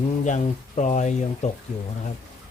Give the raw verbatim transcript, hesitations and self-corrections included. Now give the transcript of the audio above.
ยังปลอยยังตกอยู่นะครับ